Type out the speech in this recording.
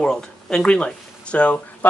World and Greenlight. So, bye.